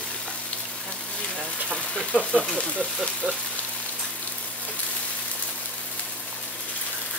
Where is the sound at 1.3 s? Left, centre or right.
Centre.